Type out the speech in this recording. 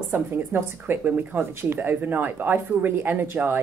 Something, it's not a quick win, we can't achieve it overnight, but I feel really energised.